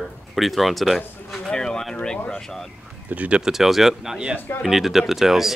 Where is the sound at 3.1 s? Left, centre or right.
Right.